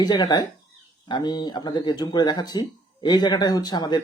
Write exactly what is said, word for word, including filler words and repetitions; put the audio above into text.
এই জায়গাটায় আমি আপনাদেরকে জুম করে দেখাচ্ছি, এই জায়গাটায় হচ্ছে আমাদের।